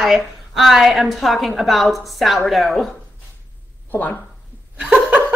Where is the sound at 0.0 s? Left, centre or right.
Centre.